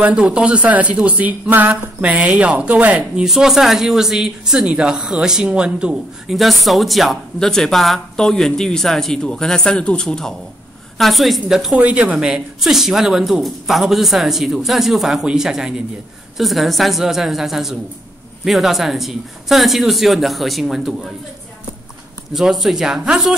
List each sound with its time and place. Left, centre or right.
0.0 s speech: centre
3.3 s speech: centre
6.3 s speech: centre
22.3 s speech: centre